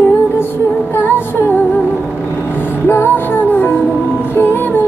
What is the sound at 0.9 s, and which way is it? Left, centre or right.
Music, left.